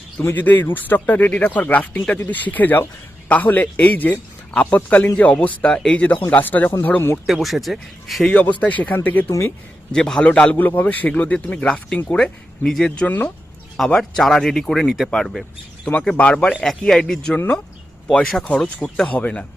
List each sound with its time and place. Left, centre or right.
0.2 s speech: left
7.3 s speech: centre
8.3 s a man's voice: centre
9.9 s a man's voice: centre
13.1 s speech: left
13.7 s speech: centre
16.1 s a man's voice: centre
17.3 s a man's voice: centre
18.1 s a man's voice: centre